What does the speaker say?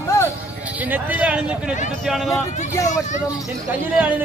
என் நெத்தியிலே அணிந்திருக்கும் நெத்தி சுத்தியானதும் என் கையிலே அணிந்து.